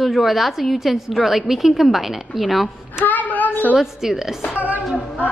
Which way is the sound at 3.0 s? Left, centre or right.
Left.